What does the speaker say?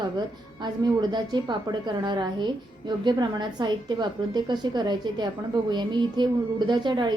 स्वागत. आज मी उडदाचे पापड करणार आहे. योग्य प्रमाणात साहित्य वापरून ते कसे करायचे ते आपण बघूया. मी इथे उडदाच्या डाळी.